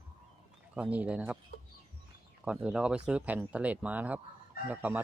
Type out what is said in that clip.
ก็นี่เลยนะครับ ก่อนอื่นเราก็ไปซื้อแผ่นตะเลดมานะครับ แล้วก็มา